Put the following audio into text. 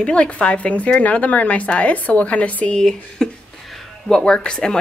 Maybe like 5 things here. None of them are in my size, so we'll kind of see what works and what